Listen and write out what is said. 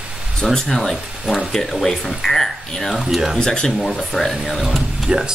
So I'm just kind of like want to get away from, you know? Yeah. He's actually more of a threat than the other one. Yes.